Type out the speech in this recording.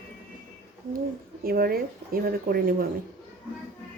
এবারে এভাবে করে নেব আমি।